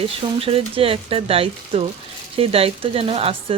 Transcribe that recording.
সংসারের যে একটা দায়িত্ব, সেই দায়িত্ব যেন আস্তে।